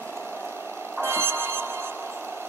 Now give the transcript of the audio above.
(no speech)